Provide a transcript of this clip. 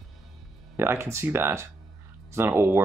Yeah, I can see that. It's not an old